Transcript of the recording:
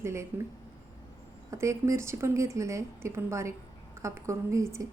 आहेत मी. आता एक मिरची पण घेतलेली आहे, ती पण बारीक काप करून घ्यायची.